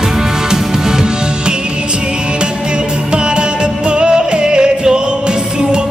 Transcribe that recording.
이미 지난 일 말하면 뭐해 돌릴 수.